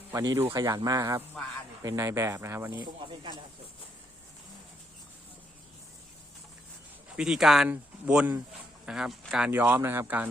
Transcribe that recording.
วันนี้ดูขยันมากครับ เป็นนายแบบนะครับ วันนี้ วิธีการวนนะครับ การย้อมนะครับการ